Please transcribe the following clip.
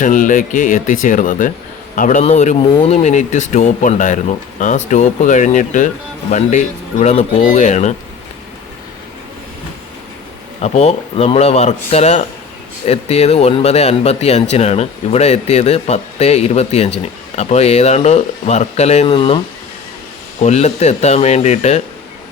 ജംഗ്ഷനിലേക്ക് എത്തിച്ചേർന്നത്. അവിടെ നിന്ന് ഒരു 3 മിനിറ്റ് സ്റ്റോപ്പ് ഉണ്ടായിരുന്നു. ആ സ്റ്റോപ്പ് കഴിഞ്ഞിട്ട് വണ്ടി ഇവിടെ നിന്ന് പോവുകയാണ്. അപ്പോൾ നമ്മൾ വർക്കല എത്തിയത് 9:55-നാണ്. ഇവിടെ എത്തിയത് 10:25-ന്. അപ്പോൾ ഏതാണ്ട് വർക്കലയിൽ നിന്നും കൊല്ലത്ത് എത്താൻ വേണ്ടിയിട്ട്.